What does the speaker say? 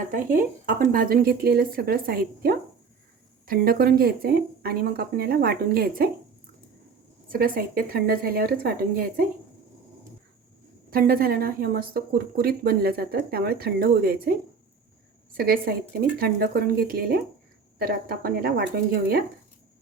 आता हे आपण भाजून घेतलेलं सगळं साहित्य थंड करून घ्यायचं आहे आणि मग आपण याला वाटून घ्यायचं आहे. सगळं साहित्य थंड झाल्यावरच वाटून घ्यायचं आहे. थंड झालं ना हे मस्त कुरकुरीत बनलं जातं, त्यामुळे थंड होऊ द्यायचं आहे. सगळे साहित्य मी थंड करून घेतलेले, तर आता आपण याला वाटून घेऊयात.